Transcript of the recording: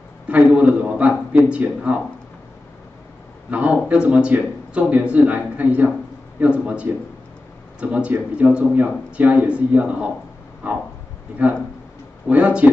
太多了怎么办？变减号。然后要怎么减？重点是来看一下要怎么减，怎么减比较重要。加也是一样的哈。好，你看我要减。